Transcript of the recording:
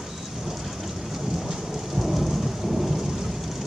(no speech)